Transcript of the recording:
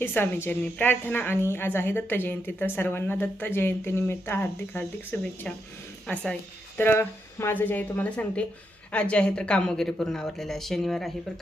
ही स्वामीचरणी प्रार्थना. आणि आज आहे दत्त जयंती, तर सर्वांना दत्त जयंतीनिमित्त हार्दिक हार्दिक शुभेच्छा असं आहे. तर माझं जे आहे तुम्हाला सांगते, आज जे आहे तर काम वगैरे पूर्ण आवरलेलं आहे. शनिवार आहे पण.